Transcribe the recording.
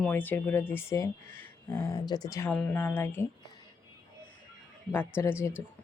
মরিচের গুঁড়ো দিছে যাতে ঝাল না লাগে, বাচ্চারা যেহেতু।